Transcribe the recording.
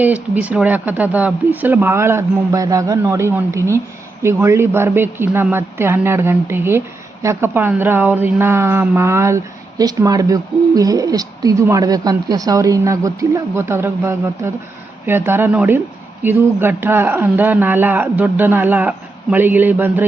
ಎಷ್ಟು ಬಿಸಿಲು ಹೊಡ್ಯಾಕತ್ತದ, ಬಿಸಿಲು ಭಾಳ ಅದ ಮುಂಬೈದಾಗ. ನೋಡಿ ಹೊಂಟೀನಿ. ಈಗ ಹೊಳ್ಳಿ ಬರ್ಬೇಕು ಇನ್ನು ಮತ್ತೆ 12 ಗಂಟೆಗೆ. ಯಾಕಪ್ಪ ಅಂದ್ರೆ ಅವ್ರು ಇನ್ನೂ ಮಾಲ್ ಎಷ್ಟು ಮಾಡಬೇಕು, ಎಷ್ಟು ಇದು ಮಾಡ್ಬೇಕಂತ ಅವ್ರಿಗೆ ಇನ್ನೂ ಗೊತ್ತಿಲ್ಲ. ಗೊತ್ತಾದ್ರೆ ಗೊತ್ತಾದ್ರೆ ಹೇಳ್ತಾರೆ. ನೋಡಿ, ಇದು ಗಟ್ರ ಅಂದ್ರೆ ನಾಲಾ, ದೊಡ್ಡ ನಾಲಾ. ಮಳೆ ಗಿಳಿ ಬಂದರೆ.